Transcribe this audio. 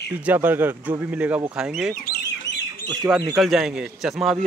Pizza burger जो भी मिलेगा वो खाएंगे, उसके बाद निकल जाएंगे। चश्मा अभी।